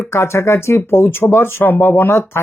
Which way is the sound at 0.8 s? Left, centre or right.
Left.